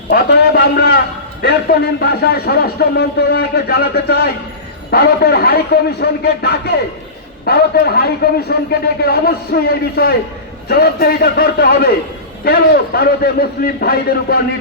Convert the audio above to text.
অতএব আমরা ব্যর্থহীন ভাষায় স্বরাষ্ট্র মন্ত্রণালয়কে জানাতে চাই, ভারতের হাই কমিশনকে ডেকে অবশ্যই এই বিষয়ে জবাবদিহিতা করতে হবে। কেন ভারতে মুসলিম ভাইদের উপর?